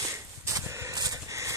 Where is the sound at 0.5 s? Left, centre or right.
Right.